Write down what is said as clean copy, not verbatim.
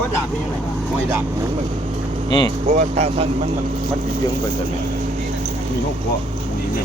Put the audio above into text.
ดากเป็นยังไงห้อยดากหมูมัน เพราะว่าถ้าท่านมันสิเยื้องไปซั่นแหม มีเฮาเคาะนี่แม่